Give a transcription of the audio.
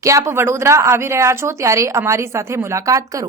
કે આપ વડોદરા આવી રહ્યા છો ત્યારે અમારી સાથે મુલાકાત કરો.